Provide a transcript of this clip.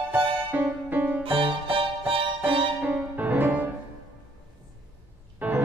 (no speech)